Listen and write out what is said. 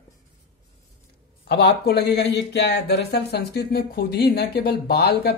अब आपको लगेगा ये क्या है। दरअसल संस्कृत में खुद ही न केवल बाल का